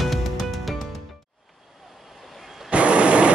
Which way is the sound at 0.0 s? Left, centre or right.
Centre.